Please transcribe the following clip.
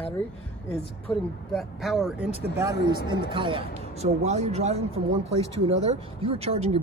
Battery is putting power into the batteries in the kayak. So while you're driving from one place to another, you are charging your